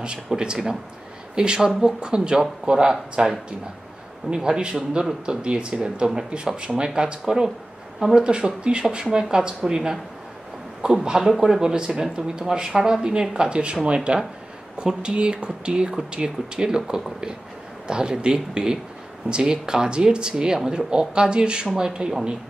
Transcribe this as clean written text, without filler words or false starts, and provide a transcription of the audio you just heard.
জিজ্ঞাসা করেছিলাম এই সর্বক্ষণ জপ করা যায় কিনা। উনি ভারী সুন্দর উত্তর দিয়েছিলেন, তোমরা কি সবসময় কাজ করো? আমরা তো সত্যিই সবসময় কাজ করি না। খুব ভালো করে বলেছিলেন, তুমি তোমার সারা দিনের কাজের সময়টা খুঁটিয়ে খুঁটিয়ে খুঁটিয়ে খুঁটিয়ে লক্ষ্য করবে, তাহলে দেখবে যে কাজের চেয়ে আমাদের অকাজের সময়টাই অনেক।